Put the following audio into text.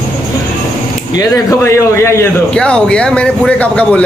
ये देखो भाई, हो गया ये तो। क्या हो गया? मैंने पूरे कप का बोला।